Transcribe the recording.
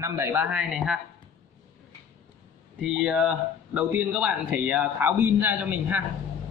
5732 này ha. Thì đầu tiên các bạn phải tháo pin ra cho mình ha.